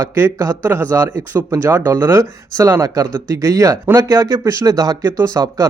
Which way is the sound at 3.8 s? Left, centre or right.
Right.